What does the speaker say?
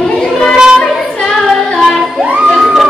Life was just a